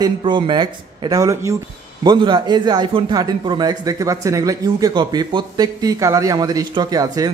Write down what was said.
Pro Max, এটা হলো বন্ধুরা, এই যে iPhone 13 Pro Max দেখতে পাচ্ছেন, এগুলো ইউকে কপি, প্রত্যেকটি কালারই আমাদের স্টকে আছে।